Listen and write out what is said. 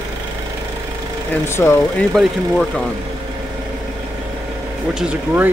And so anybody can work on them, which is a great